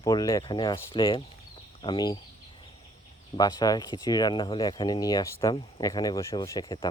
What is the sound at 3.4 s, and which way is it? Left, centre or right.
Speech, centre.